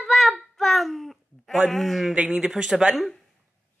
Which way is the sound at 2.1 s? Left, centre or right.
Right.